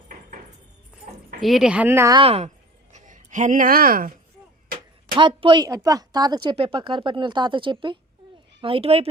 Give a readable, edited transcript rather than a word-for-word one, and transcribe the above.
ఏంటి Hannah Hannah పోయి అట్పా తాతకు చెప్పి కరిపట్టిన తాతకు చెప్పి ఇటువైపు.